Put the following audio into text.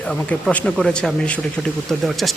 আমাকে প্রশ্ন করেছে, আমি সঠিক সঠিক উত্তর দেওয়ার চেষ্টা।